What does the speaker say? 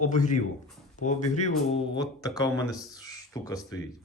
Обігріву. По обігріву от така у мене штука стоїть.